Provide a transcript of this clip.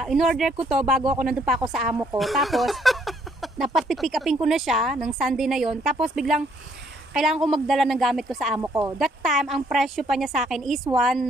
In-order ko to bago ako nandun pa ako sa amo ko. Tapos, dapat pipick upin ko na siya ng Sunday na yon. Tapos, biglang, kailangan ko magdala ng gamit ko sa amo ko. That time, ang presyo pa niya sa akin is 1.